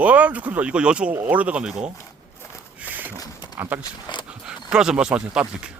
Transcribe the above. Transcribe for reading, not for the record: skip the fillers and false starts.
엄청 큽니다. 이거 여수 오래돼가네 이거. 안 따겠습니다. 필요하시면 말씀하세요. 따드릴게요.